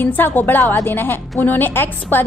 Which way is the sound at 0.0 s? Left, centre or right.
Left.